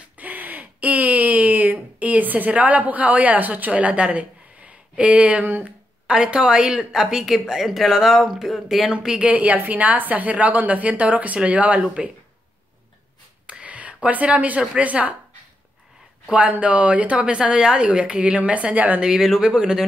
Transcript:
Y se cerraba la puja hoy a las 8 de la tarde. Han estado ahí a pique, entre los dos tenían un pique y al final se ha cerrado con 200 euros que se lo llevaba Lupe. ¿Cuál será mi sorpresa? Cuando yo estaba pensando ya, digo, voy a escribirle un messenger a donde vive Lupe porque no tengo